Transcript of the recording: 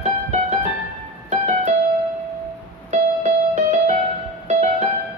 (no speech)